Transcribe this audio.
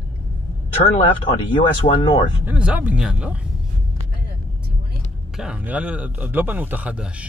Turn left onto US 1 North. הנה, זה הבניין, לא? איזה, צבעוני? כן, נראה לי עוד לא בנו את החדש.